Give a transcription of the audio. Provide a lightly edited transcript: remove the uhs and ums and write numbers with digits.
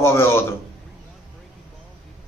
Vamos a ver otro.